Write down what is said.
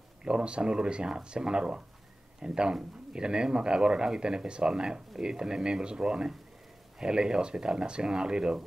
Loron 14, semana rua. Entaun, ida-ne'e maka agora daudaun ita-nia pesoál ne'e, ita-nia membrus rua ne'e, hela iha Hospital Nasionál Guido